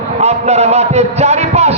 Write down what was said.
আপনারা মাঠের চারিপাশ।